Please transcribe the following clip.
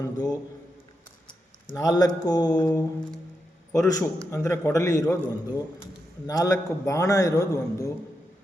ಒಂದು, ನಾಲ್ಕು ಪರಶು ಅಂದರೆ ಕೊಡಲಿ ಇರೋದು ಒಂದು, ನಾಲ್ಕು ಬಾಣ ಇರೋದು ಒಂದು.